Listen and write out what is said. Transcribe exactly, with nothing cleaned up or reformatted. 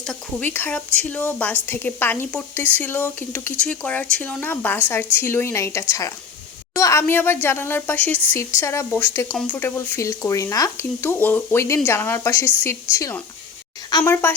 খুবই খারাপ ছিল, বাস থেকে পানি পড়তেছিল, কিন্তু কিছুই করার ছিল না, বাস আর ছিলই না এটা ছাড়া। তো আমি আবার জানালার পাশে সিট ছাড়া বসতে কমফোর্টেবল ফিল করি না, কিন্তু ওই দিন জানালার পাশে সিট ছিল না। আমার পাশে।